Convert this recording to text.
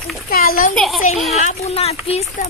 Calango sem rabo na pista.